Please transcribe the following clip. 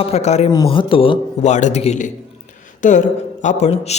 प्रकारे महत्त्व वाढत गेले. तर आपण.